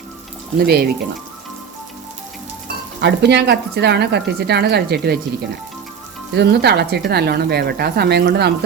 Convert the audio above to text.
ഒന്ന് വേവിക്കണം. അടുപ്പ് ഞാൻ കത്തിച്ചതാണ്, കത്തിച്ചിട്ടാണ് കൽച്ചട്ടി വെച്ചിരിക്കണത്. ഇതൊന്ന് തിളച്ചിട്ട് നല്ലോണം വേവട്ടെ. ആ സമയം കൊണ്ട് നമുക്ക്